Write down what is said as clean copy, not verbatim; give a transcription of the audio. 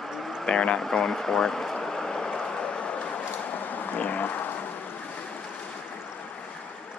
They're not going for it. Yeah.